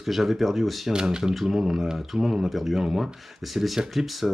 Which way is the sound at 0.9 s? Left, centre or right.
Centre.